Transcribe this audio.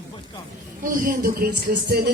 Легенда української сцени.